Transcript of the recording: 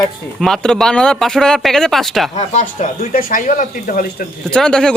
মাত্র 52,500 টাকার প্যাকেজে পাঁচটা। হ্যাঁ, পাঁচটা, দুইটা শাহিওয়াল আর তিনটা হলস্টাইন। তো চলেন দর্শক।